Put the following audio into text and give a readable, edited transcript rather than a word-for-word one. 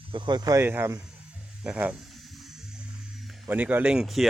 ก็ค่อยๆทำ นะครับ วันนี้ก็เร่งเคลียร์